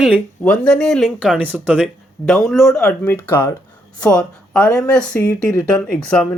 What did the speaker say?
ಇಲ್ಲಿ ಒಂದನೇ ಲಿಂಕ್ ಕಾಣಿಸುತ್ತದೆ, "Download admit card for RMS CET written examination."